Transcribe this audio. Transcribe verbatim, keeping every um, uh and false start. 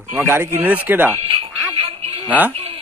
তোমার গাড়ি কিনে দিস কেডা? হ্যাঁ।